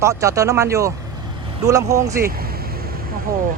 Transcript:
จอดเติมน้ำมันอยู่ ดูลำโพงสิ โอ้โห